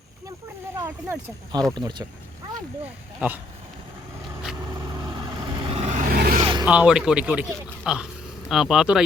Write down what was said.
നമുക്ക് ഇവിടുന്ന് റോട്ടിൽ നിന്ന് ഓടിച്ചോ. ആ, റോട്ടിൽ നിന്ന് ഓടിച്ചോ. ആ വണ്ടി പോട്ടെ. ആ ആ, ഓടിക്കും ഓടിക്കും ഓടിക്കും. ആ ആ, പാത്തു.